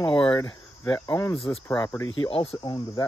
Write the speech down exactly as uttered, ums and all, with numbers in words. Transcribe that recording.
Landlord that owns this property, he also owned that.